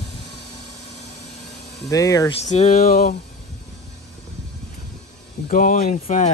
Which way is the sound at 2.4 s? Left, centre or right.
Left.